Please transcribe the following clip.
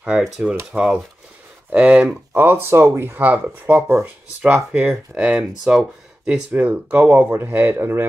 hard to it at all. Also, we have a proper strap here, so this will go over the head and around.